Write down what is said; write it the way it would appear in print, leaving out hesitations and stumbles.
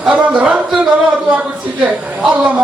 এবং রাত্রে বেলা দোয়া করছি যে আল্লাহ।